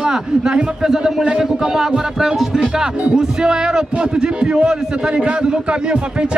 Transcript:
Na rima pesada, moleque, com calma agora pra eu te explicar. O seu aeroporto de piolho, cê tá ligado? No caminho pra pentear.